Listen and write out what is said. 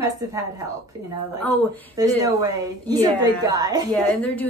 Must have had help, you know, like, there's no way. He's a big guy. Yeah, and they're doing